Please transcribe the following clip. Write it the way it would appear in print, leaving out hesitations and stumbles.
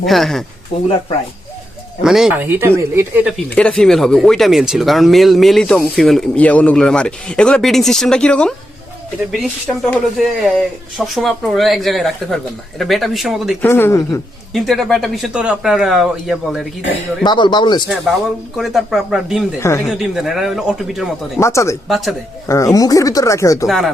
হ্যাঁ হ্যাঁ ওগুলার প্রায়। মানে এটা মেল, এটা ফিমেল। এটা ফিমেল হবে, ওইটা মেল ছিল, কারণ মেলই তো ফিমেল ইয়া অন্যগুলো মারে। এগুলো ব্রিডিং সিস্টেমটা কিরকম? এটা ব্রিডিং সিস্টেমটা হলো যে সবসময় আপনার ওরা এক জায়গায় রাখতে পারবেন না। এটা বেটা ফিশের মতো দেখতে, কিন্তু এটা বেটা ফিশে তো আপনার ইয়ে বলে, এটা কি জানি করে? Bubble nest. হ্যাঁ, বাবল করে তারপর আপনার ডিম দেয়। এটা কিন্তু ডিম দেয় না, এটা হলো অটোবিটের মতো দেয়। বাচ্চা দেয়। বাচ্চা দেয়। হ্যাঁ, মুখের ভিতর রাখে হয়তো। না না।